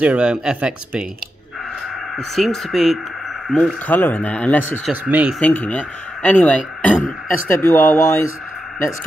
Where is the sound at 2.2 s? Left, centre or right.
Centre.